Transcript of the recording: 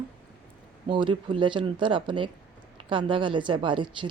मोहरी फुलल्याच्या नंतर आपण एक कांदा घालायचा आहे बारीक.